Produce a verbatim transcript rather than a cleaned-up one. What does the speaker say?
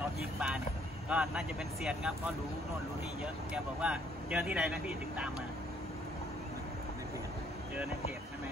เรายิงปลาเนี่ยก็น่าจะเป็นเซียนครับก็รู้โน่นรู้นี่เยอะแกบอกว่าเจอที่ไหนนะพี่ถึงตามมา ในเพจ เจอในเพจใช่ไหม